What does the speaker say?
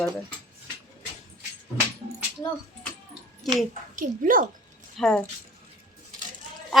পারবে। কি? কি ব্লগ? হ্যাঁ।